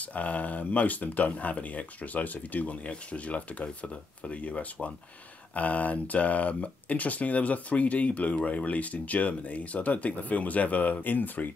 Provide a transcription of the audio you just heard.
Most of them don't have any extras though, so if you do want the extras, you'll have to go for the US one. And interestingly, there was a 3D Blu-ray released in Germany, so I don't think the film was ever in 3D.